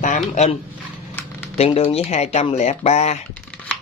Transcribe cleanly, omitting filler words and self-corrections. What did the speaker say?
8 inch, tương đương với 203.